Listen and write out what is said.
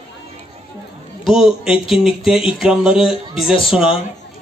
Bu etkinlikte ikramları bize sunan